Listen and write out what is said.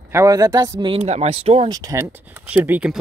However, that does mean that my storage tent should be